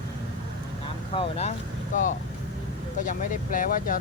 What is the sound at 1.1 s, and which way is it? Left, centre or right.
Speech, left.